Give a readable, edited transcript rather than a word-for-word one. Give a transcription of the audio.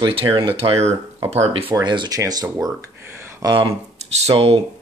Tearing the tire apart before it has a chance to work. So.